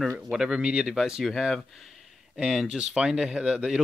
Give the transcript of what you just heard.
Whatever media device you have, and just find it.